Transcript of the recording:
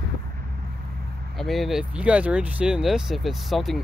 I mean, if you guys are interested in this, if it's something